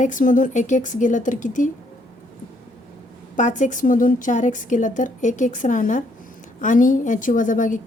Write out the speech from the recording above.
एक्समधून एक एक्स गेला तर किती? 5 एक्समधून 4 एक्स गेला तर एक एक्स राहणार आणि याची वजाबाकी.